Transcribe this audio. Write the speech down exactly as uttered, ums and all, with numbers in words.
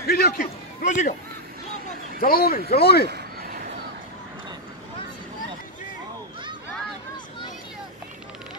Vidi Joki, prođi ga. Zalomi, zalomi.